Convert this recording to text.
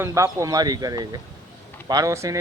બાપો મારી કરે છે પાડોશીને.